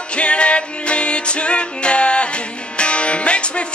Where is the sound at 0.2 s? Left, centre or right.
Left.